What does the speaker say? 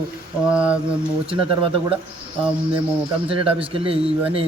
వచ్చిన తర్వాత కూడా మేము కమిషనరేట్ ఆఫీస్కి వెళ్ళి ఇవన్నీ.